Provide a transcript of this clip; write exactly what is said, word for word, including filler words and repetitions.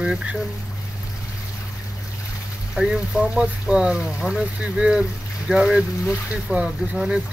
Action. I am famous for honesty where Javed Mustafa dishonest.